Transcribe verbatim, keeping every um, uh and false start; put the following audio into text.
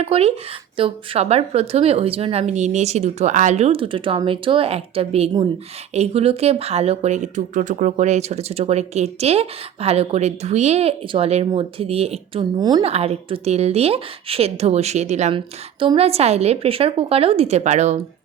করি। তো সবার প্রথমে ওই জন্য আমি নিয়ে নিয়েছি দুটো আলু, দুটো টমেটো, একটা বেগুন। এইগুলোকে ভালো করে টুকরো টুকরো করে ছোটো ছোটো করে কেটে ভালো করে ধুয়ে জলের মধ্যে দিয়ে একটু নুন আর একটু তেল দিয়ে সেদ্ধ বসিয়ে দিলাম। তোমরা চাইলে প্রেশার কুকারেও দিতে পারো।